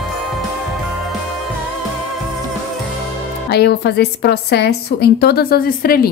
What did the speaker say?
Aí eu vou fazer esse processo em todas as estrelinhas.